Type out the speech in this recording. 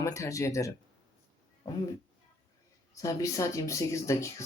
Ama tercih ederim. Ama saat 1 saat 28 dakika.